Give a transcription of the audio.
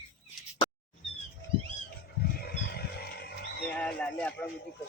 લાલે આપણા બધું.